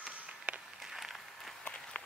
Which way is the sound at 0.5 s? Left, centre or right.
Right.